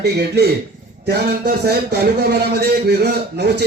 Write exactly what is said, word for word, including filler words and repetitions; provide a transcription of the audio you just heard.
घेतली. त्यानंतर साहेब, तालुकाभरामध्ये एक वेगळं नवचे.